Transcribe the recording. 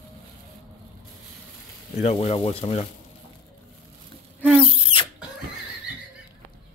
Mira, güey, la bolsa, mira.